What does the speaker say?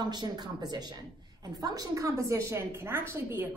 Function composition. And function composition can actually be a